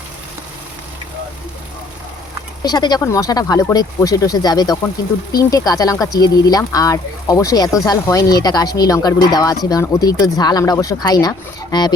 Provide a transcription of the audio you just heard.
এর সাথে যখন মশলাটা ভালো করে কষে টষে যাবে তখন কিন্তু 3টে কাঁচা লঙ্কা চিড়ে দিয়ে দিলাম। আর অবশ্যই এত ঝাল হয়নি, এটা কাশ্মীরি লঙ্কার গুঁড়ি দেওয়া আছে, কারণ অতিরিক্ত ঝাল আমরা অবশ্য খাই না।